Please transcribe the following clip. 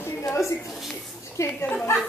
He knows she can't get him under.